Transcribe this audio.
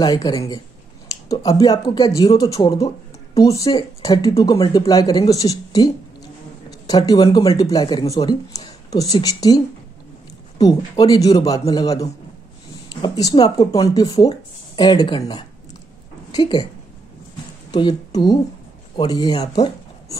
करेंगे। तो अभी आपको क्या, 0 तो छोड़ दो, 2 से 32 को मल्टीप्लाई करेंगे, 60 31 को मल्टीप्लाई करेंगे, सॉरी, तो 62 और ये 0 बाद में लगा दो। अब इसमें आपको 24 ऐड करना है, ठीक है। तो ये 2 और ये यहाँ पर।